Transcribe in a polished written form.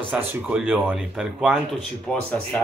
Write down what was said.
Sta sui coglioni, per quanto ci possa stare.